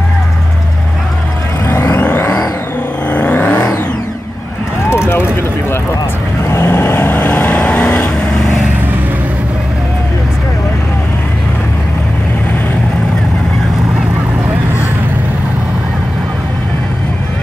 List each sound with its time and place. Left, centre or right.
1.7 s vehicle: left
2.2 s vehicle: left
3.1 s vehicle: left
4.8 s vehicle: left
7.2 s vehicle: left